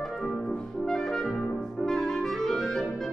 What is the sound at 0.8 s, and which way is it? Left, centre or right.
Clarinet, centre.